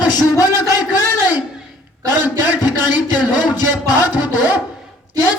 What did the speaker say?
शिवबांना काही कळलं नाही, कारण त्या ठिकाणी ते लोक जे पाहत होतो तेच.